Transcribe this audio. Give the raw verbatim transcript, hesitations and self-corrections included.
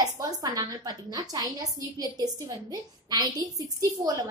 Response பண்ணாங்கன்னு பார்த்தீங்கன்னா China's nuclear test வந்து நைன்டீன் சிக்ஸ்டி ஃபோர்ல.